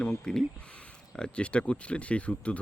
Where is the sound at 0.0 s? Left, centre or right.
Centre.